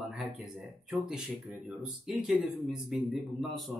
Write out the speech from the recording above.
Herkese çok teşekkür ediyoruz. İlk hedefimiz 1000'di. Bundan sonra